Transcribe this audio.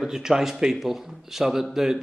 To trace people so that